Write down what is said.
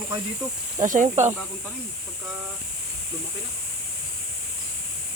Kayo dito. Nasa yun pa. Bagong tanim pagka lumaki na.